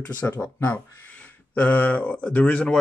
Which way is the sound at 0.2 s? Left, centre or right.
Left.